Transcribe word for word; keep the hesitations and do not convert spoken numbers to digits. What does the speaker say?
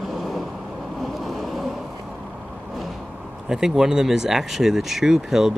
I think one of them is actually the true pill.